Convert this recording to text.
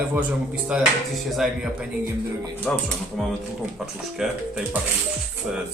Włożę mu pistolet, a ty się zajmij openingiem drugiej. Dobrze, no to mamy drugą paczuszkę. W tej paczuszce.